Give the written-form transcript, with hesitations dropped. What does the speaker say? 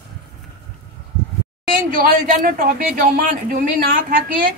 জল যেন টবে জমে না থাকে।